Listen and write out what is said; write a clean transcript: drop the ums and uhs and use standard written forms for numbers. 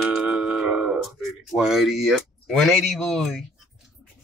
180. 180, yep. 180, boy.